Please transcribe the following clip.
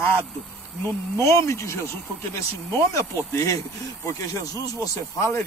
No nome de Jesus, porque nesse nome é poder, porque Jesus você fala, ele